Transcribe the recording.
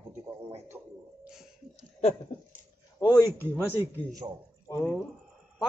Putih kok wong wedok iku. Oh iki, Mas iki. Iso. Oh.